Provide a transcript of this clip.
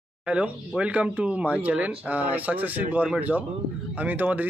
Hello, welcome to my channel Successive Government Job. আমি তোমাদের